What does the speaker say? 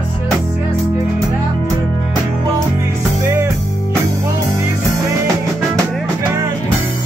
Narcissistic laughter, you won't be spared, you won't be saved.